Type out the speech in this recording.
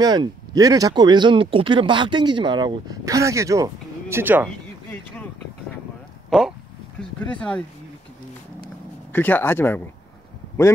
얘를 자꾸 왼손 고삐를 막 당기지 말라고. 편하게 해줘. 진짜. 이쪽으로 그렇게 하는 거야? 어? 그래서 나는 이렇게 그렇게 하지 말고.